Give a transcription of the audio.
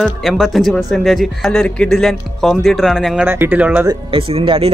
85% നല്ലൊരു കിടിലൻ ഹോം തിയേറ്ററാണ് ഞങ്ങളുടെ വീട്ടിലുള്ളത്. ഇതിന്റെ അടിയിൽ.